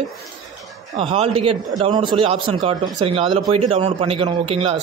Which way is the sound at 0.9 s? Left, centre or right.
Right.